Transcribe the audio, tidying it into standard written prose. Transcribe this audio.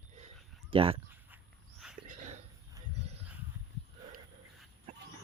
จาก